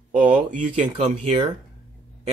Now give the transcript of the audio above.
Or you can come here.